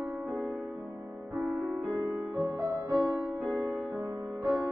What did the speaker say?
(no speech)